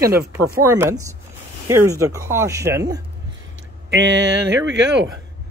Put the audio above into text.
Of performance, here's the caution, and here we go.